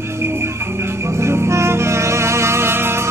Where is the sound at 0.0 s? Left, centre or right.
Right.